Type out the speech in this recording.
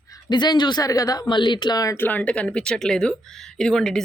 Design చూసారు కదా, మళ్ళీ ఇట్లా అట్లా అంటే కనిపించట్లేదు. ఇదిగోండి.